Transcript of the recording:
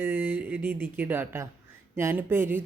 രീതിക്ക് ഇടാം കേട്ടോ. ഞാനിപ്പോൾ എരിവ്.